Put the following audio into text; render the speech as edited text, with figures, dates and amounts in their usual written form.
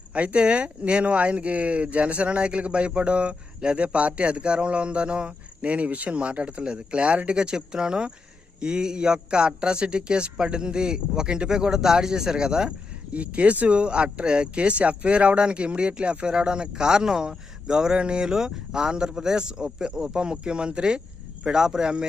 అయితే నేను ఆయనకి జనసేన నాయకులకి భయపడో లేదా పార్టీ అధికారంలో ఉందనో నేను ఈ విషయం మాట్లాడతలేదు. క్లారిటీగా చెప్తున్నాను. ఈ యొక్క అట్రాసిటీ కేసు పడింది, ఒక ఇంటిపై కూడా దాడి చేశారు కదా. ఈ కేసు ఎఫ్ఐఆర్ అవడానికి, ఇమీడియట్లీ ఎఫ్ఐఆర్ అవడానికి కారణం గౌరవనీయులు ఆంధ్రప్రదేశ్ ఉప ముఖ్యమంత్రి పిఠాపురం.